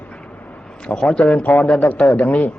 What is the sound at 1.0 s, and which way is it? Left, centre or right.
A man's voice, centre.